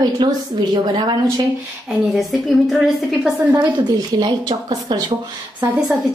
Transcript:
Weight loss video બનાવવાનો છે. એની recipe મિત્રો, રેસીપી પસંદ આવે તો દિલથી લાઈક ચોક્કસ કરજો. સાથે સાથે.